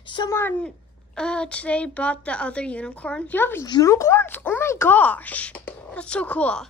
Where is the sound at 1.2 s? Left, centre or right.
Centre.